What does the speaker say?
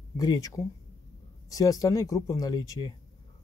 Гречку. Все остальные крупы в наличии.